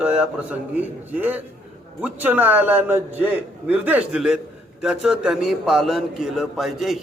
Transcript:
या प्रसंगी जे उच्च न्यायालयानं जे निर्देश दिलेत त्याचं त्यांनी पालन केलं पाहिजे.